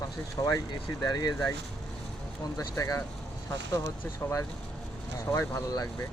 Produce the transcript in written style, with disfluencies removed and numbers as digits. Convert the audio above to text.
পাশে সবাই এসে দাঁড়িয়ে যায়, 50 টাকা স্বাস্থ্য হচ্ছে সবার, সবাই ভালো লাগবে।